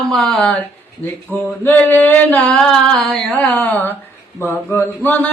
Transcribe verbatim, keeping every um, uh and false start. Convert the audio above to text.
আমার নিকুলে নায়া পাগল মন।